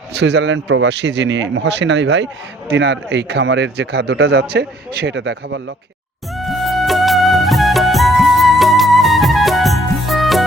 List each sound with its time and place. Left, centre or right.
0.1 s a man's voice: right
6.3 s music: centre